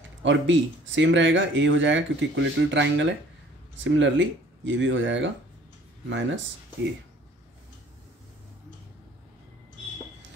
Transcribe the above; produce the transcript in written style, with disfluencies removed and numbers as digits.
और B same रहेगा, ए हो जाएगा क्योंकि इक्विलेटरल ट्राइंगल है। सिमिलरली ये भी हो जाएगा माइनस ए।